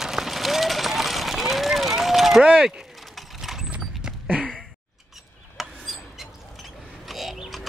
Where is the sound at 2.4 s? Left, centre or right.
Centre.